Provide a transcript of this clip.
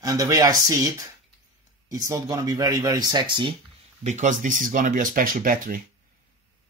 And the way I see it, it's not going to be very, very sexy because this is going to be a special battery.